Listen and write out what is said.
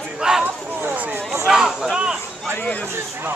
How do you not?